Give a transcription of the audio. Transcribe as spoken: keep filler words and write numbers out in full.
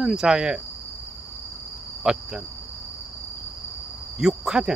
자의 어떤 육화된.